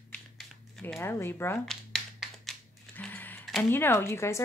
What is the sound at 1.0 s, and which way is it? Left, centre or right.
Speech, left.